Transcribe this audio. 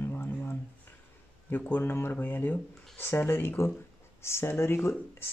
11 यो code number भइहाल्यो। स्यालेरीको।